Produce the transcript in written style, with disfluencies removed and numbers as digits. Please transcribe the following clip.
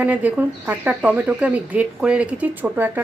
এখানে দেখুন একটা টমেটোকে আমি গ্রেট করে রেখেছি, ছোট একটা।